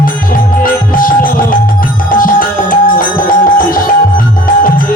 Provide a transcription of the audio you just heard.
Hare Krishna Krishna Krishna.